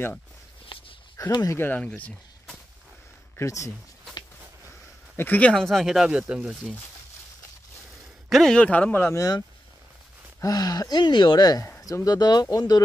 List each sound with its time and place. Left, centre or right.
0.7 s walk: left
1.2 s speech: left
1.5 s speech: left
1.8 s speech: centre
3.3 s speech: left
5.1 s speech: left
5.5 s speech: centre
8.3 s a man's voice: centre
8.5 s speech: centre
8.9 s speech: left
10.4 s speech: left